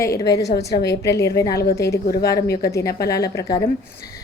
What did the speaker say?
25 సంవత్సరం ఏప్రిల్ 24వ తేదీ గురువారం యొక్క దినఫలాల ప్రకారం.